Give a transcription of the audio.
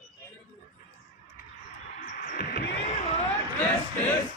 Justice.